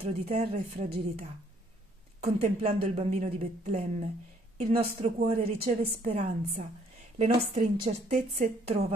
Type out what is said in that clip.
Di terra e fragilità. Contemplando il bambino di Betlemme, il nostro cuore riceve speranza, le nostre incertezze trovano.